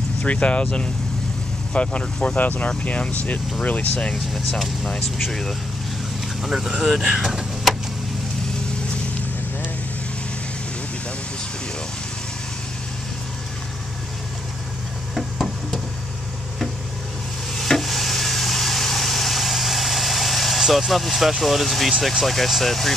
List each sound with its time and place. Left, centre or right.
0.2 s speech: left
2.2 s speech: left
4.3 s speech: centre
4.8 s speech: centre
6.4 s speech: centre
6.8 s speech: centre
7.1 s speech: centre
15.1 s a sound: centre
17.6 s vehicle: centre
20.7 s speech: centre